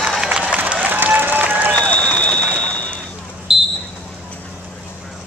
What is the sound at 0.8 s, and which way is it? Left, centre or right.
Applause, right.